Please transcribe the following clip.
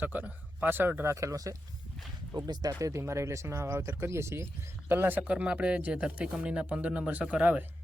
ચક્કર પાછળ રાખેલો છે. 19 દાંતે ધીમા રેગ્યુલેશનમાં વાવેતર કરીએ છીએ. તલના ચક્કરમાં આપણે જે ધરતી કંપનીના 15 નંબર ચક્કર આવે.